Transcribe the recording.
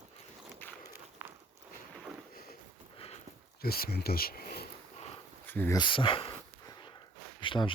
To jest cmentarz w Wiewiórce. Myślałem, że